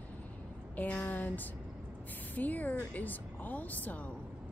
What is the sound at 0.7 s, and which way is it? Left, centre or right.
A woman's voice, left.